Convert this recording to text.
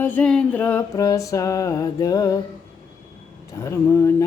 Rajendra Prasad ધર્મના.